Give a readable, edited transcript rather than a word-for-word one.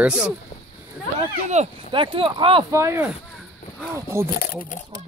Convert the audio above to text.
Back to the, oh, fire! Hold this, hold this, hold this.